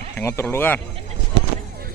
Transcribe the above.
En otro lugar.